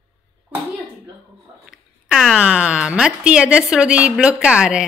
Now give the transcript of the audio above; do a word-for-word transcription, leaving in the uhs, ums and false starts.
Quindi io ti blocco qua. Ah, Mattia, adesso lo devi bloccare.